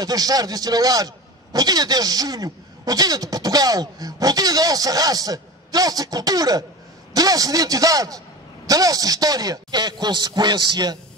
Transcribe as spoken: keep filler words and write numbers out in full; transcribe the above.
Deixar de assinalar o dia dez de junho, o dia de Portugal, o dia da nossa raça, da nossa cultura, da nossa identidade, da nossa história. É consequência.